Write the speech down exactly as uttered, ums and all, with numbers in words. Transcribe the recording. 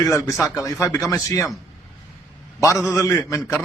ಬಿಸಾಕಲ್ಲ. If I become a C M, ಭಾರತದಲ್ಲಿ, ಮೀನ್.